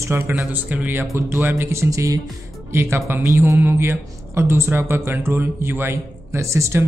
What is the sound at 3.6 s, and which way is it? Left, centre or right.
Speech, right.